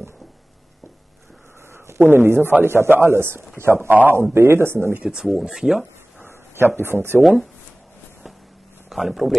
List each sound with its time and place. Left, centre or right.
2.0 s a man's voice: right
5.0 s speech: centre
6.2 s a sound: right
6.8 s a man's voice: right
8.8 s speech: centre